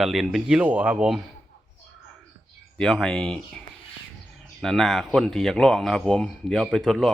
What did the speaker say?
เล่นเป็นกิโลครับผม เดี๋ยวให้ นาๆคนที่อยากลองนะครับผม เดี๋ยวไปทดลอง